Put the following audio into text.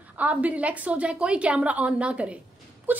आप भी रिलैक्स हो जाएं, कोई कैमरा ऑन ना करे। कुछ।